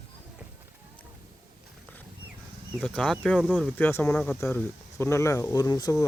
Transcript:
இந்த காற்றே வந்து ஒரு வித்தியாசமான காற்றாக இருக்குது. சொன்னல, ஒரு நிமிஷம்.